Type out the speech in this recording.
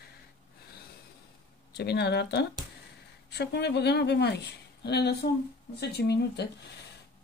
Ce bine arată. Și acum le băgăm la bain-marie. Le lăsăm 10 minute.